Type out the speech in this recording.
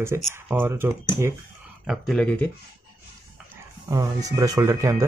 से, और जो एक आपकी लगेगी इस ब्रश होल्डर के अंदर।